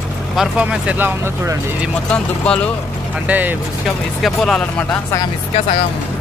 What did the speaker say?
Performance ఎట్లా ఉందో చూడండి. ఇది మొత్తం దుబ్బలు, అంటే ఇసుక పొలాలు అనమాట. సగం ఇసుక సగం.